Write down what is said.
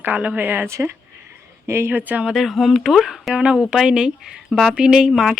কালো হয়ে আছে। এই হচ্ছে আমাদের হোম ট্যুর। কেননা উপায় নেই, বাপি নেই, মা।